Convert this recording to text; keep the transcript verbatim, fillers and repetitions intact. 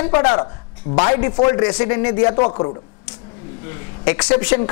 पढ़ा रहा। By default resident ने दिया तो अक्रूड, एक्सेप्शन।